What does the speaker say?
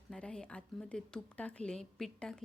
आहे. आतमध्ये तूप टाकले, पीठ टाकले.